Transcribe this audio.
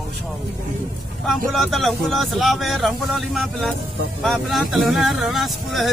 20, 30, 25, 20, 15, 14, 13, 12, 10.